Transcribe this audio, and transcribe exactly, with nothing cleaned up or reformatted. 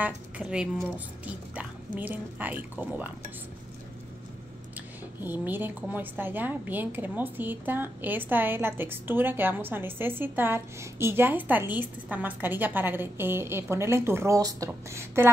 Cremosita. Miren ahí cómo vamos. Y miren cómo está ya, bien cremosita. Esta es la textura que vamos a necesitar. Y ya está lista esta mascarilla para eh, eh, ponerla en tu rostro. Te la